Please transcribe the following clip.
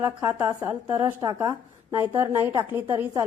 खात असाल तरच टाका, नाहीतर नाही टाकली तरी चालेल.